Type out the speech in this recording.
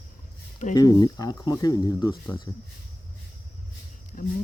કેવી આંખમાં કેવી નિર્દોષતા છે.